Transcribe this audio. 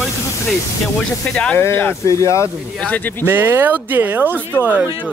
8 do 3, que hoje é feriado, viado. É feriado, mano. Hoje é dia 28. Meu Deus, torto.